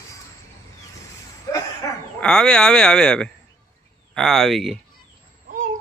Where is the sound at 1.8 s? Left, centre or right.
Centre.